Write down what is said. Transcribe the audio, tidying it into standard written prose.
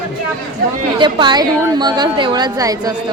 इथे पाय धुवून मगच देवळात जायचं असतं.